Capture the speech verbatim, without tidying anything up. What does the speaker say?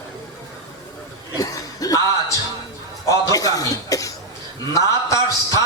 আজ অধোগামী, না তার স্থান।